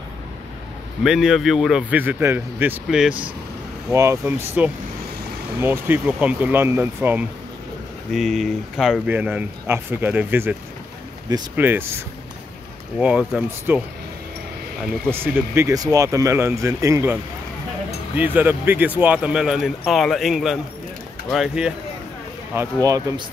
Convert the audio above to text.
Many of you would have visited this place, Walthamstow. And most people come to London from the Caribbean and Africa. They visit this place, Walthamstow. And you can see the biggest watermelons in England. These are the biggest watermelon in all of England, right here at Walthamstow.